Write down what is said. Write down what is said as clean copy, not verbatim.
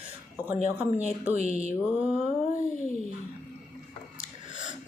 เอาข้าวเหนียวคำใหญ่ตุยโอ้ย